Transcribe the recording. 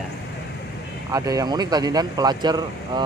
Ada yang unik tadi dan pelajar.